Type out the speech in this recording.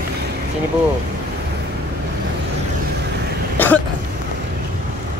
Sini, Bu.